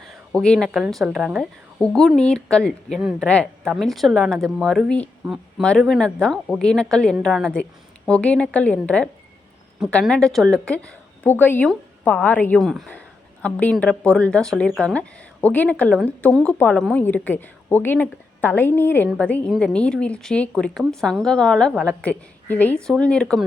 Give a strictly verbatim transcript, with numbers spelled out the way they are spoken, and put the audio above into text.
ஒகேனக்கல்னு சொல்கிறாங்க. உகுநீர்க்கல் என்ற தமிழ் சொல்லானது மருவி மருவினது தான் ஒகேனக்கல் என்றானது. ஒகேனக்கல் என்ற கன்னட சொல்லுக்கு புகையும் பாறையும் அப்படின்ற பொருள் தான் சொல்லியிருக்காங்க. ஒகேனக்கல்ல வந்து தொங்கு பாலமும் இருக்குது. ஒகேனக் தலைநீர் என்பது இந்த நீர்வீழ்ச்சியை குறிக்கும் சங்ககால வழக்கு. இதை சூழ்ந்திருக்கும்.